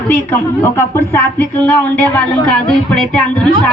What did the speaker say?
సాత్వికం. ఒకప్పుడు సాత్వికంగా ఉండే వాళ్ళం కాదు, ఇప్పుడైతే అందరం.